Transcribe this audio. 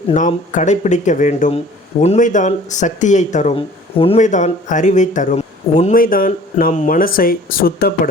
நாம் கடைபிடிக்க வேண்டும். உண்மைதான் சக்தியை தரும், உண்மைதான் அறிவை தரும், உண்மைதான் நம் மனசை சுத்தப்படுத்தும்.